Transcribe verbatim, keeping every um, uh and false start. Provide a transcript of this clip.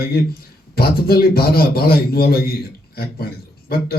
ಆಗಿ ಪಾತ್ರದಲ್ಲಿ ಭಾಳ ಭಾಳ ಇನ್ವಾಲ್ವ್ ಆಗಿ ಆ್ಯಕ್ಟ್ ಮಾಡಿದರು. ಬಟ್.